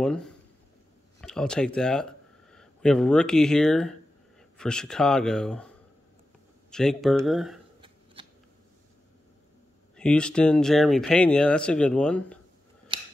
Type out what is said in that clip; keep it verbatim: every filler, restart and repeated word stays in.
One. I'll take that. We have a rookie here for Chicago, Jake Burger. Houston, Jeremy Pena. That's a good one.